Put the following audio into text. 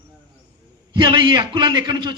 ఇలా ఈ హక్కులన్నీ ఎక్కడి నుంచి?